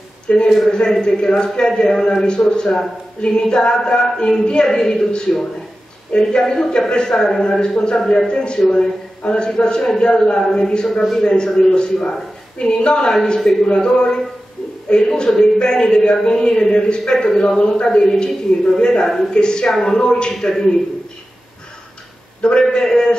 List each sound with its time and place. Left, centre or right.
0.3 s a man's voice: left; by 11.2 s centre
11.2 s a man's voice: centre
22.4 s speech: centre